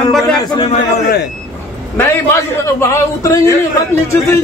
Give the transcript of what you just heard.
नहीं, बस वहाँ उतरेंगे नहीं, बस नीचे से।